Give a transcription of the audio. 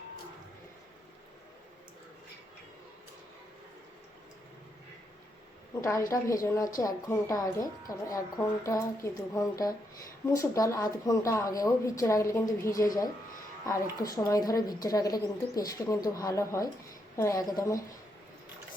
ডালটা ভেজানো আছে 1 ঘন্টা আগে, কারণ 1 ঘন্টা কি 2 ঘন্টা, মুসুর ডাল আধ ঘন্টা আগেও ভিজিয়ে রাখলে কিন্তু ভিজে যায়, আর একটু সময় ধরে ভিজিয়ে রাখলে কিন্তু পেস্টটা কিন্তু ভালো হয় একদমই।